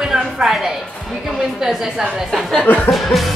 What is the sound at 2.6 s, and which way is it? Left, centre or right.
Speech, left.